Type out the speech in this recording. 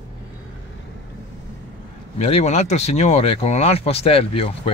Mi arriva un altro signore con un Alfa Stelvio,